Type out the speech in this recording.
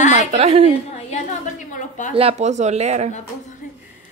Atrás. Ya nos aprendimos los pasos. La pozolera. La pozolera.